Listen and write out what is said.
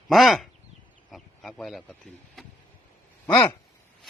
มา ครับ หักไว้แล้วก็ถิ่ม มา